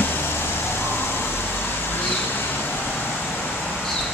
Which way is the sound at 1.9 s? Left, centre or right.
Left.